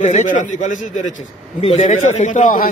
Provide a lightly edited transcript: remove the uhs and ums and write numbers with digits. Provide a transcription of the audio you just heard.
Derechos. ¿Y cuáles son sus derechos? Mis derechos, estoy trabajando.